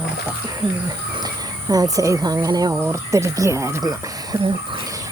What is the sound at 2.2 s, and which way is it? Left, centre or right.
Speech, right.